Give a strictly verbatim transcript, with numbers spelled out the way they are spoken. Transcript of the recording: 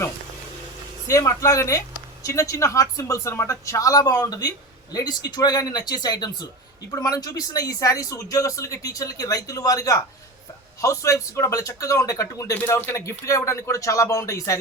Same అట్లాగనే చిన్న చిన్న హార్ట్ సింబల్స్ అన్నమాట. చాలా బాగుంటుంది. లేడీస్ కి చూడగానే నచ్చేసే ఐటమ్స్. ఇప్పుడు మనం చూపిస్తున్న ఈ శారీస్ ఉద్యోగస్తులకి, టీచర్లకి, రైతుల వారిగా, హౌస్ వైఫ్స్ కూడా భలే చక్కగా ఉంటాయి కట్టుకుంటే. మీరు ఎవరికైనా గిఫ్ట్ గా ఇవ్వడానికి కూడా చాలా బాగుంటాయి ఈ శారీస్.